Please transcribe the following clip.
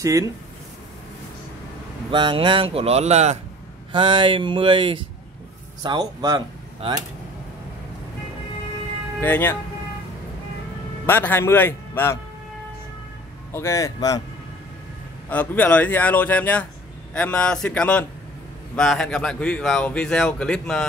9 và ngang của nó là 26. Vâng, đấy. Ok nhá. Bát 20, vâng. Ok, vâng. Quý vị nào đấy thì alo cho em nhé. Em xin cảm ơn và hẹn gặp lại quý vị vào video clip.